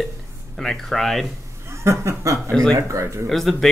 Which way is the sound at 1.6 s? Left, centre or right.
Right.